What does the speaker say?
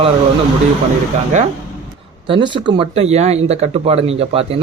வந்து முடிவு பண்ணியிருக்காங்க. தனுஷுக்கு மட்டும் ஏன் இந்த கட்டுப்பாடு நீங்கள் பார்த்தீங்கன்னா,